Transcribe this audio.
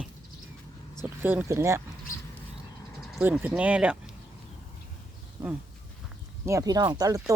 สดชื่นขึ้นแล้ว ฟื้นขึ้นแน่แล้ว เนี่ยพี่น้อง แต่ละต้น